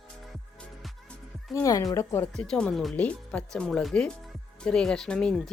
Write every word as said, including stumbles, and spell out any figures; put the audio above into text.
ഇനി ഞാനിവിടെ കുറച്ച് ചുമന്നുള്ളി, പച്ചമുളക്, ചെറിയ കഷ്ണം ഇഞ്ചി.